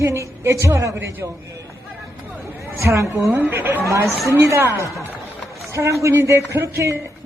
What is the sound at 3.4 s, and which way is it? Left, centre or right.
A woman's voice, right.